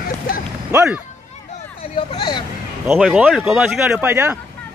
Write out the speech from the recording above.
¡Gol! No, salió para allá. No fue gol, ¿cómo así que salió para allá?